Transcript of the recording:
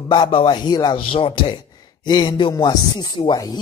Baba wa hila zote, yeye ndio muasisi wa